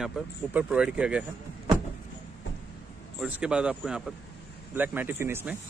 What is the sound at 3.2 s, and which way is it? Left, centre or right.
Speech, centre.